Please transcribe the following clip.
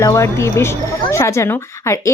Flower দিয়ে বেশ সাজানো। আর।